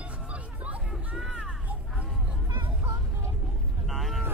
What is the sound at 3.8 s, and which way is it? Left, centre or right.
Vehicle, centre.